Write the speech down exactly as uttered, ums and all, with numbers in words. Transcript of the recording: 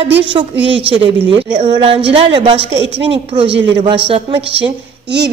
Birçok üye içerebilir ve öğrencilerle başka eTwinning projeleri başlatmak için iyi.